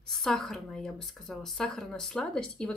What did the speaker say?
Сахарная, я бы сказала, сахарная сладость. И вот